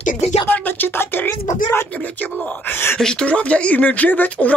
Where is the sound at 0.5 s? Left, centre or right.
Left.